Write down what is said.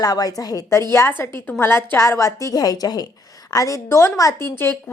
लावायचा आहे. तर यासाठी तुम्हाला 4 वाती घ्यायच्या आहे आणि 2 वातींचे एक